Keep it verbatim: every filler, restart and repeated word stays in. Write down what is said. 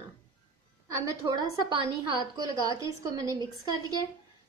अब मैं थोड़ा सा पानी हाथ को लगा के इसको मैंने मिक्स कर लिया।